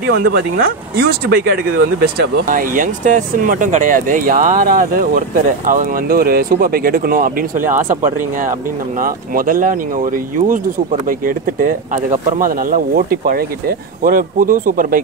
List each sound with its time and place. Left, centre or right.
0.0 s speech: right
9.0 s speech: right